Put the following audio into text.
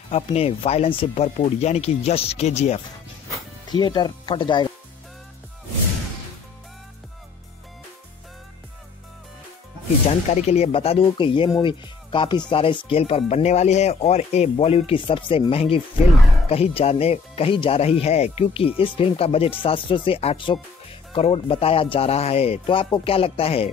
अपने वायलेंस से भरपूर यानी कि यश KGF theatre फट जाएगा। आपकी जानकारी के लिए बता दूं कि ये मूवी काफ़ी सारे स्केल पर बनने वाली है और ये बॉलीवुड की सबसे महंगी फिल्म कही जा रही है, क्योंकि इस फिल्म का बजट 700 से 800 करोड़ बताया जा रहा है। तो आपको क्या लगता है?